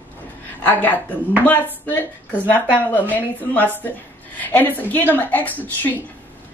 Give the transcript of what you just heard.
I got the mustard, because I found a little mayonnaise and mustard. And it's to get them an extra treat.